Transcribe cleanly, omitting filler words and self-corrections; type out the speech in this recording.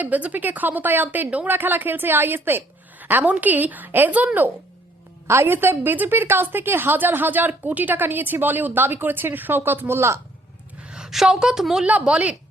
বিজেপিকে ক্ষমতায় আনতে নোংরা খেলা খেলছে আইএসএফ। এমনকি এজন্য আইএসএফ বিজেপির কাছ থেকে হাজার হাজার কোটি টাকা নিয়েছে বলেও দাবি করেছেন শওকত মোল্লা। শওকত মোল্লা বলেন,